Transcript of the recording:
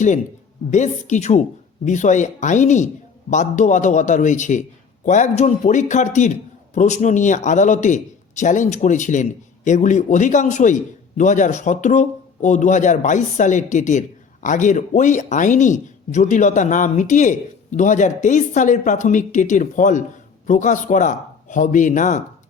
বেশ কিছু বিষয়ে আইনি বাধ্যবাধকতা রয়েছে। কয়েকজন পরীক্ষার্থীর প্রশ্ন নিয়ে আদালতে চ্যালেঞ্জ করেছিলেন। এগুলি অধিকাংশই 2017 ও 2022 সালের টেটের। আগের ওই আইনি জটিলতা না মিটিয়ে 2023 সালের প্রাথমিক টেটের ফল প্রকাশ করা হবে না।